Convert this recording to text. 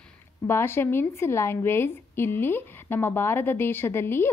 ಭಾಷೆ means language. ಇಲ್ಲಿ ನಮ್ಮ ಭಾರತ ದೇಶದಲ್ಲಿ.